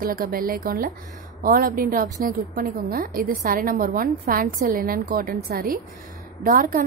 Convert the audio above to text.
இருக்க bell ஐக்கானில் all அப்படின்ற ஆப்ஷனை கிளிக் பண்ணிக்கோங்க. இது saree number 1, fancy linen cotton saree. டார்க்கான.